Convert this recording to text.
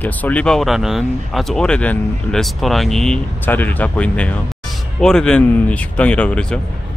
솔리바우라는 아주 오래된 레스토랑이 자리를 잡고 있네요. 오래된 식당이라 그러죠.